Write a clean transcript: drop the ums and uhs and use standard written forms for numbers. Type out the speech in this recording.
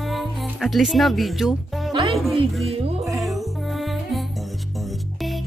At least na video. Ay, video.